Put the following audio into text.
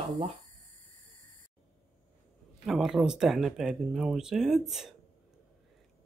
الله. هو الروز تاعنا بعد ما وجد.